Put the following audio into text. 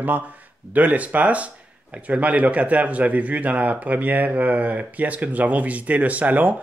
De l'espace. Actuellement, les locataires, vous avez vu dans la première pièce que nous avons visitée, le salon.